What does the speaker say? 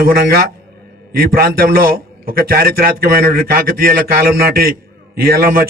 అనుగుణంగా ఈ ప్రాంతంలో ఒక చారిత్రాత్మకమైనటువంటి కాకతీయుల కాలం నాటి ఈ ఎల్లమ్మ.